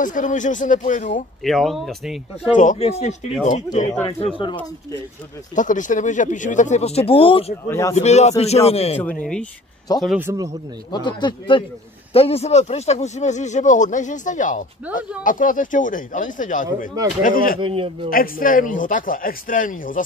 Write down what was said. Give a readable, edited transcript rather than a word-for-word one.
Dneska domluvit, že už se nepojedu. Jo, jasný. To jsou 240, to nejsou 120, jsou 200. Tak když to nebudeš dělat píčoviny, tak to je prostě buď. Kdyby dělal píčoviny. Píčoviny, víš? Co? To jsem byl hodnej. No teď, když jsem byl pryč, tak musíme říct, že byl hodnej, že nic nedělal. Akorát nechtěl odejít, ale nic nedělal, jakoby. Jakože extrémního, takhle, extrémního.